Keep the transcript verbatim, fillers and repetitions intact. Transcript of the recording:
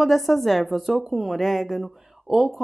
Dessas ervas, ou com orégano, ou com